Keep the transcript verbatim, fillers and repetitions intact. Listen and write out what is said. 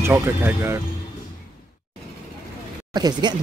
Chocolate cake though. Okay, so getting to